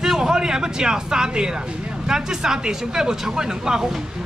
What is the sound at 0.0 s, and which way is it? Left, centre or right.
Speech, centre.